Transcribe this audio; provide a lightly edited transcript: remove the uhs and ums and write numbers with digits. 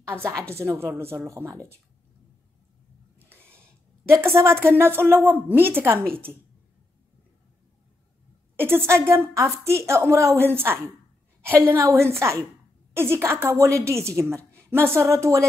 ኣብዛ ዓዲ ዝነብረሉ ዘለኹ ማለት እዩ። ደቂ ሰባት ከነፁ ኣለዎም 100 ካብ 100። እቲ ፀገም ኣብቲ ኣእምራዊ ህንፃ እዩ፣ ሕልናዊ ህንፃ እዩ። እዚ ከዓ ካብ ወለዲ እዩ ዝጅምር መሰረቱ።